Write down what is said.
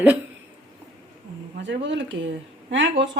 অন্য মাছের বদলে কে? হ্যাঁ গো।